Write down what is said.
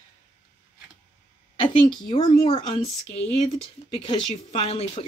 I think you're more unscathed because you finally put